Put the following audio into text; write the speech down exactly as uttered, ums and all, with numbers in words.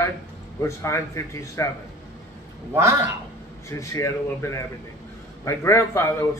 Was Heim fifty-seven. Wow. Since she had a little bit of everything. My grandfather was